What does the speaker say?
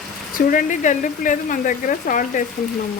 చూడండి, గల్లుప్పు లేదు మన దగ్గర, సాల్ట్ వేసుకుంటున్నాము.